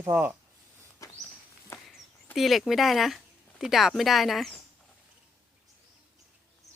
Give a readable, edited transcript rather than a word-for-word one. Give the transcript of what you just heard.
พ่อ ตีเหล็กไม่ได้นะ ตีดาบไม่ได้นะ